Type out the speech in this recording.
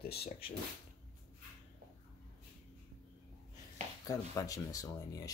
This section. Got a bunch of miscellaneous.